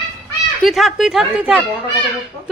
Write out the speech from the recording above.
তুই থাক, তুই থাক, তুই থাক। বড়টা কত পড়তো?